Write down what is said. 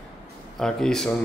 Aquí son.